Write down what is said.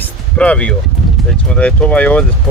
Pravio. Recimo da je to ovaj ovdje.